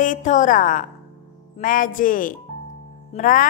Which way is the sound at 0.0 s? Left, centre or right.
Left.